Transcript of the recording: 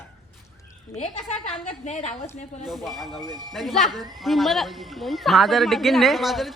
हे कसा टांगत नाही, रावत नाही कोणाचं. माजर टिकीन ने.